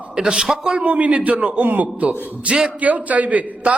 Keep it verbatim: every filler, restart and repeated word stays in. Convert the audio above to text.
এটা সকল মুমিনের জন্য উন্মুক্ত, যে কেউ চাইবে তার।